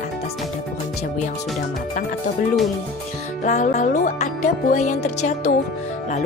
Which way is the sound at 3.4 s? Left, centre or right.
Left.